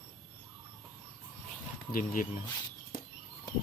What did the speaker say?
เย็นๆนะ